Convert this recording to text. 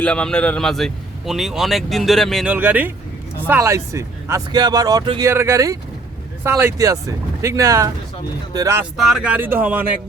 দিলাম আপনার মাঝে। উনি অনেক দিন ধরে ম্যানুয়াল গাড়ি চালাইছে, আজকে আবার অটো গিয়ারের গাড়ি চালাইতে আছে, ঠিক না? তো রাস্তার গাড়ি তো সমান।